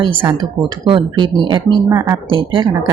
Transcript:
อีสานทุกผู้ทุกคน คลิปนี้แอดมินมาอัปเดตพยากรณ์อากาศ